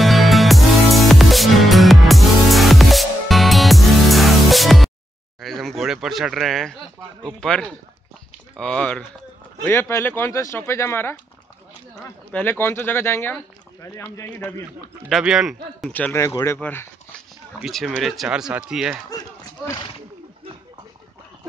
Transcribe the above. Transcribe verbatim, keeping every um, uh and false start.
हम घोड़े पर चढ़ रहे हैं ऊपर। और भैया पहले कौन सा स्टॉपेज है हमारा? पहले कौन सा जगह जाएंगे हम? पहले हम जाएंगे डबियन। डबियन। हम चल रहे हैं घोड़े पर, पीछे मेरे चार साथी है।